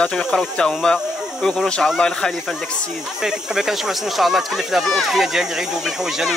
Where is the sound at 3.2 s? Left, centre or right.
Centre.